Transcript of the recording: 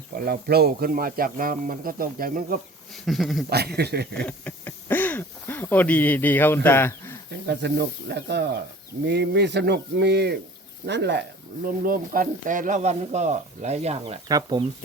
พอเราโผล่ขึ้นมาจากน้ำมันก็ตกใจมันก็ ไป โอ้ดีดีครับคุณตา ก็สนุกแล้วก็มีสนุกมีนั่นแหละ รวมๆกันแต่ละวันก็หลายอย่างแหละ ครับผม